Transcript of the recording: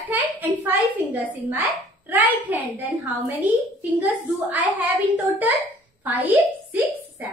Hand and 5 fingers in my right hand. Then how many fingers do I have in total? 5, 6, 7.